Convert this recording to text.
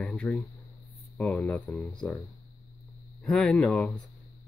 Landry? Oh, nothing, sorry. I know.